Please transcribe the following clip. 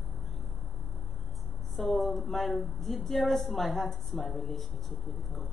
So the dearest to my heart is my relationship with God.